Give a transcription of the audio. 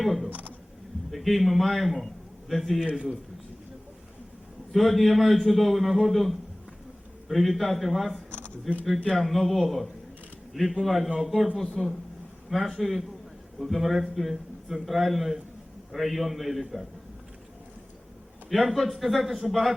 Приводу, який ми маємо для цієї зустрічі. Сьогодні я маю чудову нагоду привітати вас з відкриттям нового лікувального корпусу нашої Володимирецької центральної районної лікарні. Я вам хочу сказати, що багато.